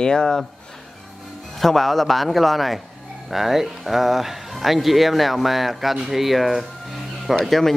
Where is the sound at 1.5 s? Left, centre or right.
Centre.